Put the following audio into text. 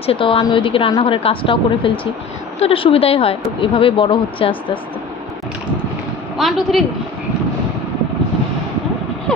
তো আমি ওইদিকে রান্নাঘরের কাজটাও করে ফেলছি, তো এটা সুবিধাই হয়। এভাবেই বড় হচ্ছে আস্তে আস্তে। 1 2 3।